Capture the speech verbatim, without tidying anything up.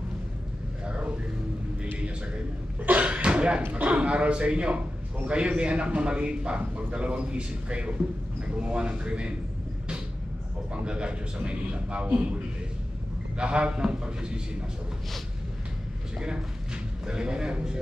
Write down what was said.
Kaya huwag yung lilinya sa ganyan. Ayan, magandang aral sa inyo. Kung kayo may anak na maliit pa, magdalawang isip kayo na gumawa ng krimen o panggagatyo sa Maynila, mahuhuli kayo. Lahat ng pagsisisi nasa huli. Sige na, dali niyo na.